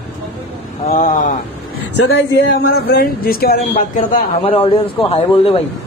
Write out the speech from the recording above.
हाँ, so guys, ये है हमारा फ्रेंड जिसके बारे में बात करता है। हमारे ऑडियंस को हाय बोल दे भाई।